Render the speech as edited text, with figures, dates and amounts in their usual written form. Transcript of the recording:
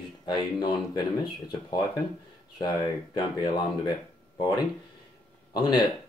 A non-venomous, it's a python, so don't be alarmed about biting. I'm going to